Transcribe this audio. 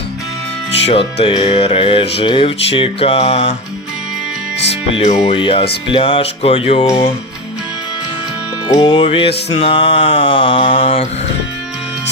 Чотири живчика, сплю я з пляшкою у віснах.